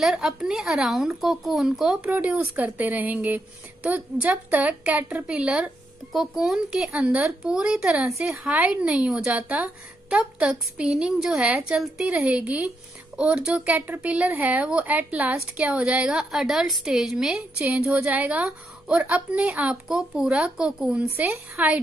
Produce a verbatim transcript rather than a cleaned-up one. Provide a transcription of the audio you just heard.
अपने around cocoon को produce करते रहेंगे। तो जब तक कैटरपिलर कोकून के अंदर पूरी तरह से हाइड नहीं हो जाता तब तक स्पिनिंग जो है चलती रहेगी और जो कैटरपिलर है वो एट लास्ट क्या हो जाएगा, अडल्ट स्टेज में चेंज हो जाएगा और अपने आप को पूरा कोकून से हाइड।